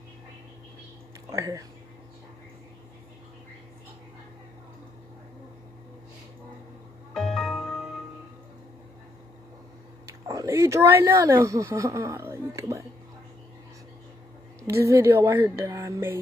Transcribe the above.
Right here. I need you right now. You come back. This video right here that I made.